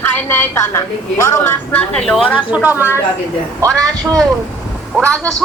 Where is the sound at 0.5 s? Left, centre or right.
Left.